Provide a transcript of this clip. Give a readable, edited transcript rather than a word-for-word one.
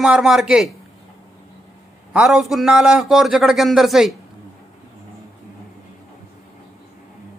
मार मार के। आ रहा उसको नालायक और जकड़ के अंदर से ही।